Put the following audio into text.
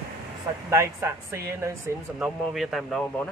សាច់ដែកសាក់សៀនៅស៊ីនសំណុំមកវាតែម្ដងបងប្អូនណា។